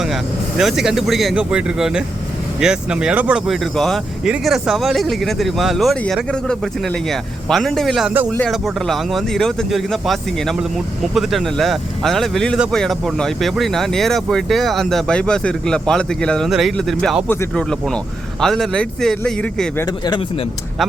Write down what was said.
இதை வச்சு கண்டுபிடிக்க எங்கே போயிட்டுருக்கோன்னு. எஸ், நம்ம எடை போட போயிட்டுருக்கோம். இருக்கிற சவால்களுக்கு என்ன தெரியுமா, லோடு இறக்குறது கூட பிரச்சனை இல்லைங்க. 12 வீலாக இருந்தால் உள்ளே எடை போட்டுடலாம். அங்கே வந்து 25 வரைக்கும் தான் பாசிங்க. நம்மளது 30 டன் இல்லை, அதனால் வெளியில தான் போய் எடை போடணும். இப்போ எப்படின்னா நேராக போயிட்டு அந்த பைபாஸ் இருக்குல்ல பாலத்துக்கு கீழே, அதில் வந்து ரைட்டில் திரும்பி ஆப்போசிட் ரோட்டில் போகணும். அதில் ரைட் சைடில் இருக்குது எடை மிஷின். நம்ம.